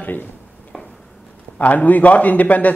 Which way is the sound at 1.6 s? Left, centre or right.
Left.